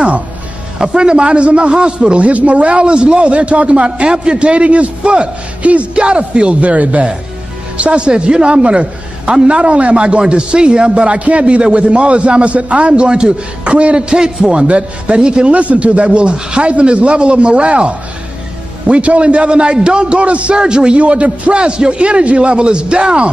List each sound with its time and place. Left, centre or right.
0.8 s a man's voice: right
15.5 s a man's voice: right
21.0 s a man's voice: right